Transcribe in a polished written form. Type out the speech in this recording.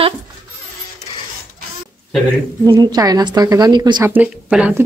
चाय नाश्ता करता नहीं कुछ आपने बना।